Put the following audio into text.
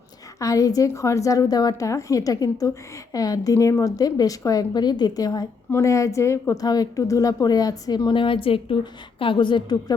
আর এই যে ঘর ঝাড়ু দেওয়াটা, এটা কিন্তু দিনের মধ্যে বেশ কয়েকবারই দিতে হয়। মনে হয় যে কোথাও একটু ধুলা পড়ে আছে, মনে হয় যে একটু কাগজের টুকরা।